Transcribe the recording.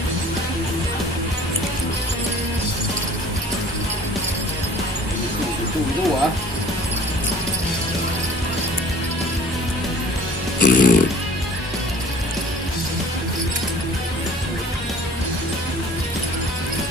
สู้ สู้ สู้เหรอ